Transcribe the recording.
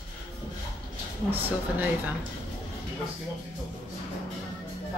Silver Nova.